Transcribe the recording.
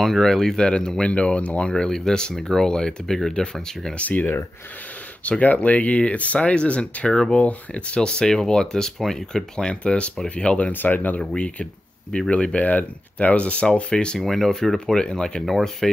Longer I leave that in the window and the longer I leave this in the grow light, the bigger difference you're going to see there. So it got leggy. Its size isn't terrible. It's still savable at this point. You could plant this, but if you held it inside another week, it'd be really bad. That was a south-facing window. If you were to put it in like a north-facing